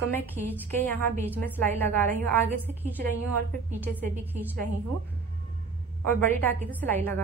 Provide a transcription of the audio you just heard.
तो मैं खींच के यहाँ बीच में सिलाई लगा रही हूँ, आगे से खींच रही हूँ और फिर पीछे से भी खींच रही हूँ और बड़ी टाकी से सिलाई लगा।